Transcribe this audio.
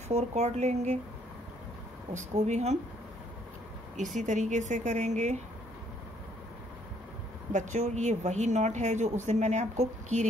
4 cord लेंगे, उसको भी हम इसी तरीके से करेंगे। बच्चों ये वही नॉट है जो उस दिन मैंने आपको की।